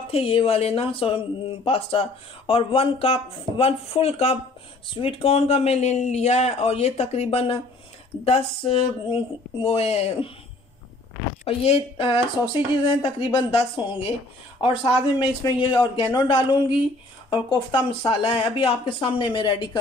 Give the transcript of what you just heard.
थे ये वाले ना पास्ता, और 1 full cup sweet corn का मैं ले लिया है। और ये तकरीबन 10 वो है, और ये सॉसेजेस हैं तकरीबन 10 होंगे। और साथ में मैं इसमें ये ऑर्गेनो डालूंगी और कोफ्ता मसाला है, अभी आपके सामने मैं रेडी कर।